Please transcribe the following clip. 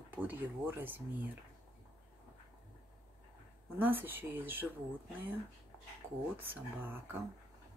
Под его размер. У нас еще есть животные, кот, собака.